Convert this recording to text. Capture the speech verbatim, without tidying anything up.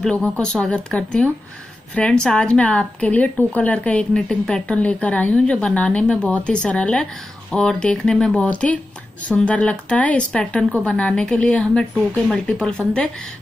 लोगों को स्वागत करती हूँ। फ्रेंड्स, आज मैं आपके लिए टू कलर का एक निटिंग पैटर्न लेकर आई हूँ जो बनाने में बहुत ही सरल है और देखने में बहुत ही सुंदर लगता है। इस पैटर्न को बनाने के लिए हमें टू के मल्टीपल फंदे।